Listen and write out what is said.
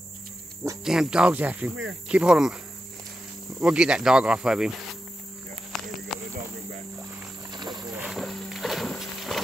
Damn dog's after him. Keep holding him. We'll get that dog off of him. Yeah, there we go. The dog went back. Good boy.